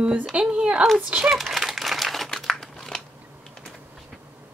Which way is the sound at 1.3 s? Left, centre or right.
Centre.